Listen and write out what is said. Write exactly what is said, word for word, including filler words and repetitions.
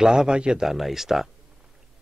Glava jedanaesta.